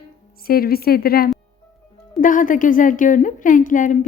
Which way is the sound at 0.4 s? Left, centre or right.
Left.